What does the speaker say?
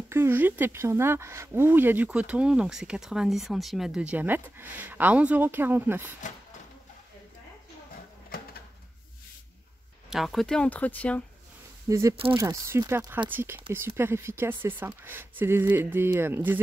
Que jute, et puis on a où il y a du coton, donc c'est 90 cm de diamètre, à 11,49 €. Alors côté entretien, des éponges, hein, super pratiques et super efficaces, c'est ça. C'est des